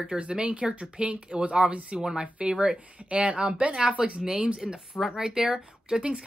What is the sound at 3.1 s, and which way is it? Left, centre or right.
Speech, right.